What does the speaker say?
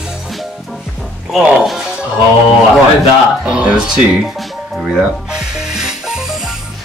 Oh, I heard that. There was two. Read that.